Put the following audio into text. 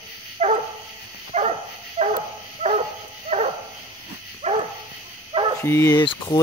She is clear.